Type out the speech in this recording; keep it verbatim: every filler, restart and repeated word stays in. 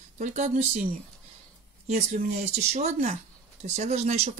Только одну синюю. Если у меня есть еще одна, то есть я должна еще